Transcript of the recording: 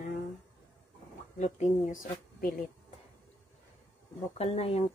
Ng glutinous of pilit. Bukal na yung.